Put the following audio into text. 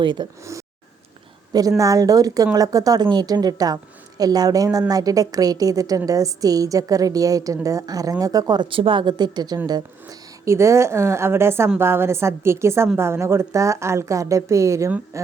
പോയത്. പെരുന്നാളിന്റെ ഒരുക്കങ്ങളൊക്കെ തുടങ്ങിയിട്ടുണ്ട് കേട്ടോ. എല്ലാവിടെയും നന്നായിട്ട് ഡെക്കറേറ്റ് ചെയ്തിട്ടുണ്ട്. സ്റ്റേജൊക്കെ റെഡി ആയിട്ടുണ്ട്. അരങ്ങൊക്കെ കുറച്ച് ഭാഗത്ത് ഇട്ടിട്ടുണ്ട്. ഇത് അവിടെ സംഭാവന, സദ്യക്ക് സംഭാവന കൊടുത്ത ആൾക്കാരുടെ പേരും.